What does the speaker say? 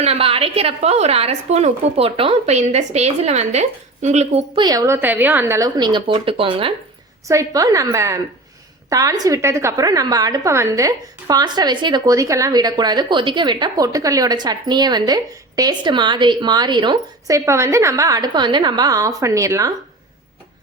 நம்ம அரைக்கிறப்போ ஒரு அரை ஸ்பூன் உப்பு போட்டோம். இப்போ இந்த ஸ்டேஜில் வந்து உங்களுக்கு உப்பு எவ்வளோ தேவையோ அந்த அளவுக்கு நீங்கள் போட்டுக்கோங்க. ஸோ இப்போ நம்ம தாளித்து விட்டதுக்கப்புறம் நம்ம அடுப்பை வந்து ஃபாஸ்ட்டாக வச்சு இதை கொதிக்கலாம் விடக்கூடாது. கொதிக்க விட்டால் பொட்டுக்கடலையோட சட்னியே வந்து டேஸ்ட்டு மாறிடும். ஸோ இப்போ வந்து நம்ம அடுப்பை வந்து நம்ம ஆஃப் பண்ணிடலாம்.